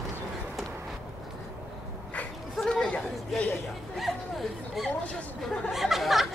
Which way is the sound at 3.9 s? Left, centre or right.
Centre.